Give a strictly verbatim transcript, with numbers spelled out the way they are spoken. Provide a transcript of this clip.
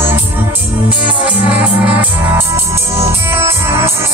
(no speech)